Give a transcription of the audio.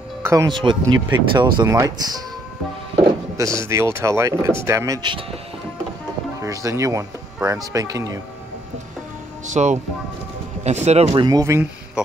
Comes with new pigtails and lights. This is the old tail light, it's damaged. Here's the new one, brand spanking new. So instead of removing the